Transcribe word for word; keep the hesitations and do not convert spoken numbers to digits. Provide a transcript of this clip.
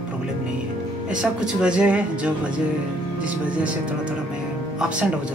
Problem नहीं है। ऐसा कुछ वजह है जो वजह जिस वजह से थोड़ा थोड़ा मैं एब्सेंट हो जाता।